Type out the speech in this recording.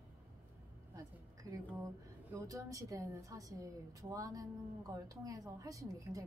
맞아요. 그리고 요즘 시대에는 사실 좋아하는 걸 통해서 할 수 있는 게 굉장히